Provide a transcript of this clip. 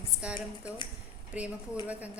నమస్కారంతో ప్రేమపూర్వకంగా.